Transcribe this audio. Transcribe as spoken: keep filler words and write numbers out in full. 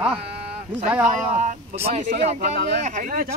點洗啊？咪揾啲水喉噴下咧。喺。